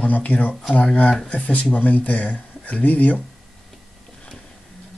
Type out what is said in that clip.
No quiero alargar excesivamente el vídeo.